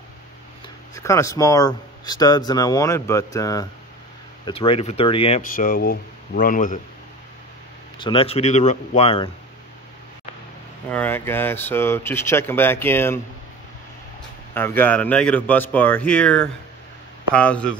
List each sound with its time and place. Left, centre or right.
0.9 s speech: centre; by 6.8 s left
8.0 s speech: centre
10.9 s speech: centre
14.5 s a man's voice: centre